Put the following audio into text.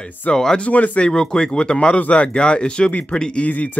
So I just want to say real quick, with the models that I got, it should be pretty easy to